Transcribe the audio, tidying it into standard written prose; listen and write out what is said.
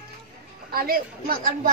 Ada makan.